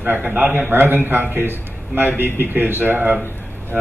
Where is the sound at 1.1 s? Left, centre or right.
Right.